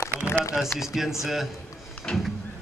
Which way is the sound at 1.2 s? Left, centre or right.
Centre.